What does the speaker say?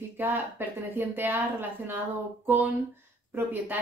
Significa perteneciente a, relacionado con, propietario.